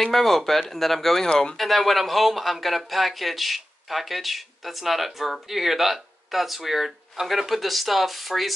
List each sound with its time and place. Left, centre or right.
0.0 s speech: centre
1.3 s speech: centre
1.6 s speech: centre